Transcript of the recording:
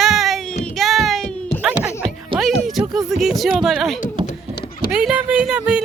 Gel gel. Ay ay ay. Ay çok hızlı geçiyorlar. Ay. Beyler beyler beyler.